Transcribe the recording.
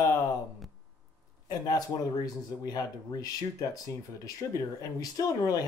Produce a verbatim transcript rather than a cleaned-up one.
Um, and that's one of the reasons that we had to reshoot that scene for the distributor. And we still didn't really